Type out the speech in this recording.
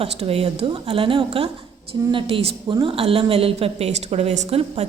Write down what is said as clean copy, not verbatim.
First వేయొద్దు. అలానే ఒక చిన్న టీ స్పూను అల్లం వెల్లుల్లిపాయ పేస్ట్ కూడా వేసుకొని.